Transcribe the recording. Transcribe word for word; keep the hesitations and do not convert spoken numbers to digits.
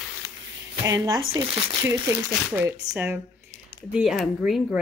And lastly, it's just two things of fruit. So the um, green